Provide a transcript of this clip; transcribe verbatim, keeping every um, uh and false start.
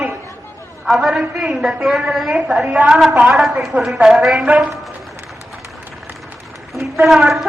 அவருக்கு இந்த தேர்தலிலே சரியான பாடத்தை சொல்லித் தர வேண்டும். இத்தனை வருஷம்.